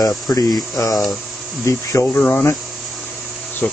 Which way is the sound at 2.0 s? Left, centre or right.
Left.